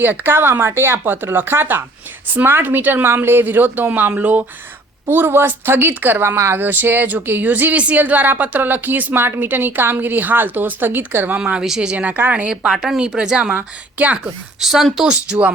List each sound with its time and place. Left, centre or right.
0.0 s speech: right
5.0 s speech: right
6.6 s speech: right
11.6 s a woman's voice: centre
12.6 s a woman's voice: centre; by 14.1 s right
14.6 s speech: centre